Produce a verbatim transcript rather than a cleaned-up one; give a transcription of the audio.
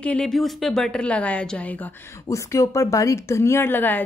के लिए भी उस पर बटर लगाया जाएगा, उसके ऊपर बारीक धनिया लगाया।